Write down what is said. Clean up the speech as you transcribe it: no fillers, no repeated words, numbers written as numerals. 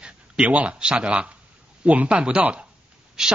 别忘了，沙得拉，我们办不到的。